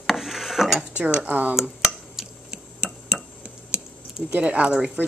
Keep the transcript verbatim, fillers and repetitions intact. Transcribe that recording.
After um, you get it out of the refrigerator.